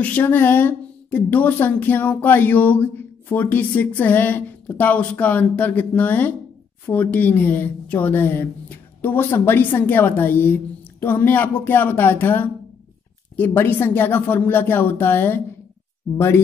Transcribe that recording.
Question है कि दो संख्याओं का योग 46 है तथा उसका अंतर कितना है, 14 है, 14 है, तो वो सब बड़ी संख्या बताइए। तो हमने आपको क्या बताया था कि बड़ी संख्या का फॉर्मूला क्या होता है, बड़ी।